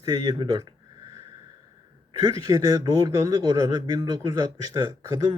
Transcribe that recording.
T24. Türkiye'de doğurganlık oranı 1960'ta kadın